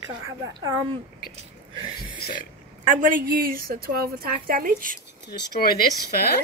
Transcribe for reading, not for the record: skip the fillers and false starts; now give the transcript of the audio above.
Can't have that. Okay. So I'm going to use the 12 attack damage. To destroy this first.